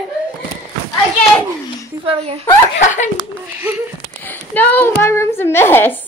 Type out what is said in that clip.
Again. Oh god. No, my room's a mess.